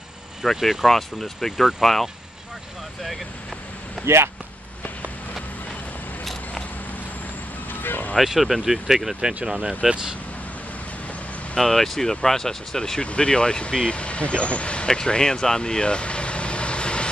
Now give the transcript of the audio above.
Directly across from this big dirt pile. Yeah. Well, I should have been taking attention on that. That's now that I see the process, instead of shooting video, I should be extra hands on the.